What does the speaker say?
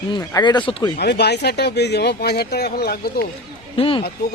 আগে এটা শোধ করি। আমি 22,000 টাকা পেয়েছি, আমার 5,000 টাকা এখন লাগবে তো। আর তোকে।